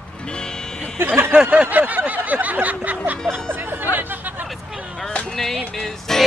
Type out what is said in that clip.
Me. Her name is.